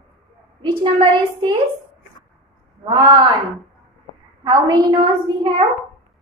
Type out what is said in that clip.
Which number is this? 1. How many nose we have?